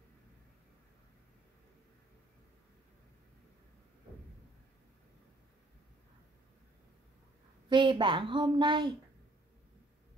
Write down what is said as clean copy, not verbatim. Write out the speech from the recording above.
Vì bạn hôm nay.